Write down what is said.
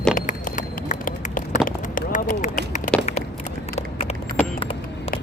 Bravo.